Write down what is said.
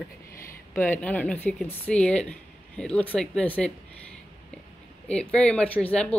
But I don't know if you can see it. It looks like this. It very much resembles